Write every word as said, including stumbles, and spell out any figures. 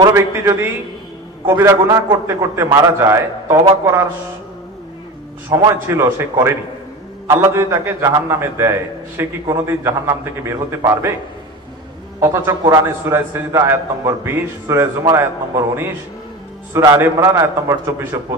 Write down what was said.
কোনো ব্যক্তি যদি কবিরা গুনাহ করতে করতে মারা যায়, তওবা করার সময় ছিল সে করেনি, আল্লাহ যদি তাকে জাহান্নামে দেয়, সে কি কোনোদিন জাহান্নাম থেকে বের হতে পারবে? অথচ কোরআনে সূরা সিজদা আয়াত নম্বর বিশ, সূরা জুমার আয়াত নম্বর উনিশ, সূরা আলে ইমরান আয়াত নম্বর চব্বিশ।